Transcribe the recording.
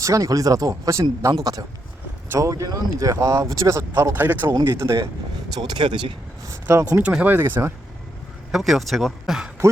시간이 걸리더라도 훨씬 나은 것 같아요. 저기는 이제 웃집에서 바로 다이렉트로 오는 게 있던데 저 어떻게 해야 되지? 일단 고민 좀 해봐야 되겠어요. 해볼게요. 제거.